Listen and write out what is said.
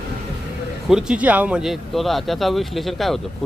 खुर्चीची हवा म्हणजे त्याचा विश्लेषण काय होतं?